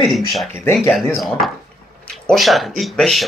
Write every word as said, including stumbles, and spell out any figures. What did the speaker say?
Bir şarkıya denk geldiğin zaman o şarkının ilk beş.